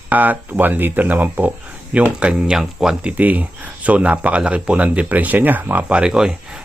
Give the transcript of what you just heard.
At 1 liter naman po yung kanyang quantity. So napakalaki po ng diferensya niya, mga pare ko.